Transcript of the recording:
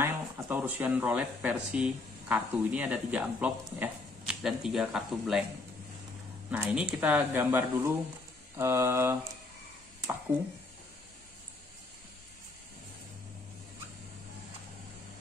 Atau Russian roulette versi kartu. Ini ada 3 amplop ya dan 3 kartu blank. Nah, ini kita gambar dulu paku.